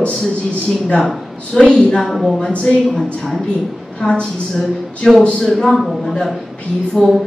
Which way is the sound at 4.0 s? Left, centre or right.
Left.